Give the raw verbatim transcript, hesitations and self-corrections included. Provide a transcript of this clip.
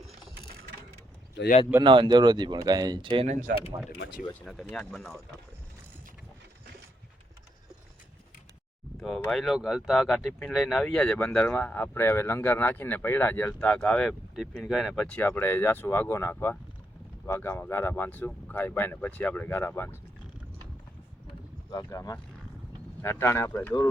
તો યા જ બનાવવાની જરૂર હતી, પણ કાંઈ છે નહીં ને શાક માટે મચ્છી વચ્છી, નકર ત્યાં જ બનાવો આપણે. તો ભાઈ લોગ હલતા કા ટિફિન લઈને આવી ગયા છે બંદરમાં. આપણે હવે લંગર નાખીને પડ્યા છે, હલતા આવે ટિફિન કરીને પછી આપણે જાશું વાઘો નાખવા. વાઘામાં ગારા બાંધશું, ખાઈ બાઈને પછી આપણે ગારા બાંધશું વાઘામાં. અટાણે આપણે દોરું.